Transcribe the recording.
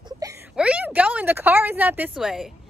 Where are you going? The car is not this way.